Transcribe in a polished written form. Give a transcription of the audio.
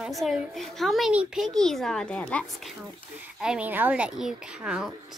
So how many piggies are there? Let's count. I mean, I'll let you count.